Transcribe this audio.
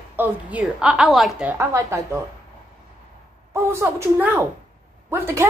of the year. I like that. I like that though. But what's up with you now? With the